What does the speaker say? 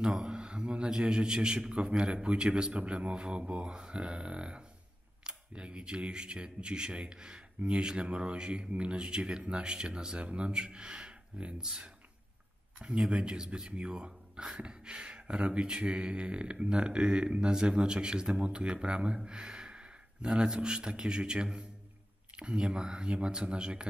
No, mam nadzieję, że dzisiaj szybko w miarę pójdzie bezproblemowo, bo jak widzieliście, dzisiaj nieźle mrozi, minus 19 na zewnątrz, więc nie będzie zbyt miło robić na zewnątrz, jak się zdemontuje bramę. No ale cóż, takie życie, nie ma co narzekać.